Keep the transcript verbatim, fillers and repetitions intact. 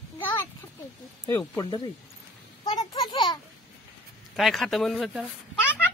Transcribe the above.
गवत खाते ती. ए, पडलं रे. पडत होत. काय खातं म्हणलं त्याला? काय?